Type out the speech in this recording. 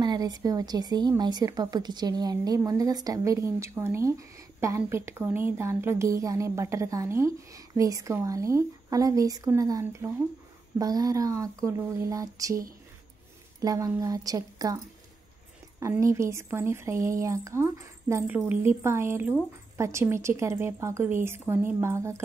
మన రెసిపీ వచ్చేసి మైసూర్ పప్పు కిచడి అండి. ముందుగా స్టవ్ వెలిగించుకొని ప్యాన్ పెట్టుకొని దాంట్లో గీ కానీ బటర్ కానీ వేసుకోవాలి. అలా వేసుకున్న దాంట్లో బగారా ఆకులు, ఇలాచి, లవంగ, చెక్క అన్నీ వేసుకొని ఫ్రై అయ్యాక దాంట్లో ఉల్లిపాయలు, పచ్చిమిర్చి, కరివేపాకు వేసుకొని బాగా.